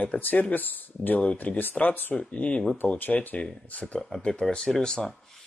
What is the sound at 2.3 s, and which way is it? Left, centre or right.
Speech, left.